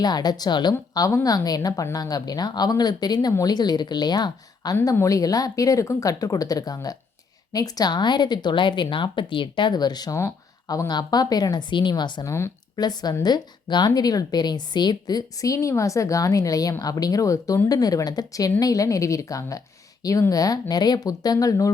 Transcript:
அடைச்சாலும் அவங்க அங்கே என்ன பண்ணாங்க அப்படின்னா, அவங்களுக்கு தெரிந்த மொழிகள் இருக்கு இல்லையா, அந்த மொழிகளை பிறருக்கும் கற்றுக் கொடுத்துருக்காங்க. நெக்ஸ்ட் 1948வது வருஷம் அவங்க அப்பா பேரான சீனிவாசனும் ப்ளஸ் வந்து காந்தியடிகளோட பேரையும் சேர்த்து சீனிவாச காந்தி நிலையம் அப்படிங்கிற ஒரு தொண்டு நிறுவனத்தை சென்னையில் நிறுவியிருக்காங்க. இவங்க நிறைய புத்தகங்கள், நூல்.